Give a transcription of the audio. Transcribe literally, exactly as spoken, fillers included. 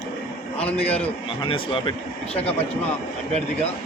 ఆనంద్ గారు మహాన్యూస్ బాపెట్టి. విశాఖ పశ్చిమ అభ్యర్థిగా.